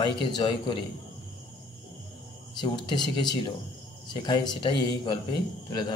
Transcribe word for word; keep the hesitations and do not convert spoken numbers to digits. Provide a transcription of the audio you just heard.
ভয়কে জয় করে সে উঠতে শিখেছিল, সেখানে সেটাই এই গল্পেই তুলে ধরা।